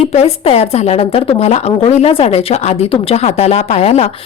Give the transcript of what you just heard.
ही paste तयार झाल्यानंतर तुम्हाला आंघोळीला जाण्याच्या आधी तुमच्या हाताला, पायाला.